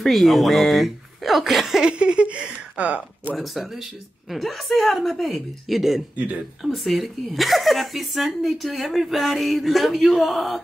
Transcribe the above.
For you, man. Okay. What's up? Delicious. Did I say hi to my babies? You did. You did. I'm going to say it again. Happy Sunday to everybody. Love you all.